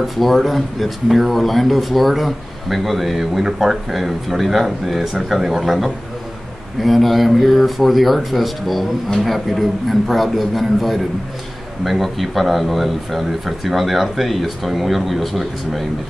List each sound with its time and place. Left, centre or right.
0.0 s speech: centre